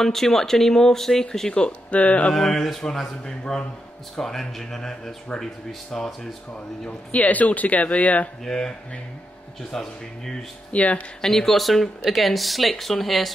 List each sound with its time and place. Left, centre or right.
0.0 s speech: centre
1.5 s speech: left
2.3 s speech: centre
6.9 s speech: left
8.5 s speech: centre
10.7 s speech: left
11.1 s speech: centre